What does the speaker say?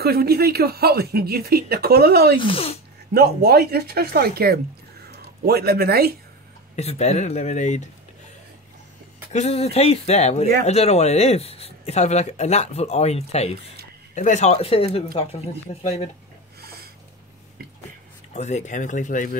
Because when you think of orange, you think the colour orange, not white. It's just like white lemonade. It's better than lemonade. Because there's a taste there, but I don't know what it is. It's either like a natural orange taste. If it's hot, it's artificially flavoured. Or is it chemically flavoured?